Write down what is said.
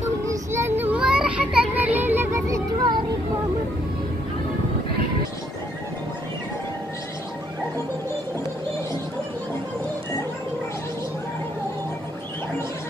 لأنه ما راح أتأذى لبس جواري ماما.